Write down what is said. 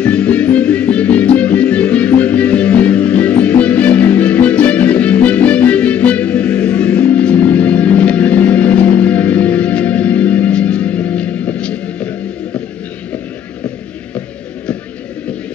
(no speech)